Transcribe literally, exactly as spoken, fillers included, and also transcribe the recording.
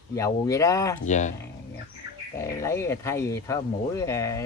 Dầu vậy đó. Dạ. Cái lấy thay vì thoa mũi.